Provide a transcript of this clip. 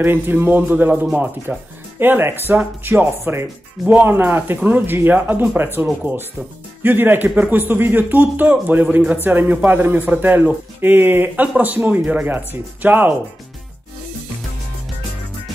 Inerenti il mondo della domotica e Alexa ci offre buona tecnologia ad un prezzo low cost. Io direi che per questo video è tutto, volevo ringraziare mio padre e mio fratello e al prossimo video ragazzi, ciao!